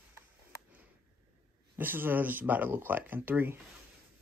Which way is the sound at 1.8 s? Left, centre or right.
Centre.